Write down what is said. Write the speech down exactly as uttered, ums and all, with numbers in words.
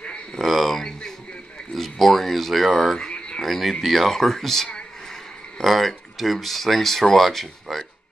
Um, as boring as they are, I need the hours. All right, tubes, thanks for watching. Bye.